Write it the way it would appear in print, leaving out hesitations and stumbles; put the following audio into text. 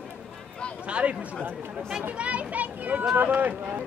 साह्रै खुसी लाग्यो। Thank you guys, thank you.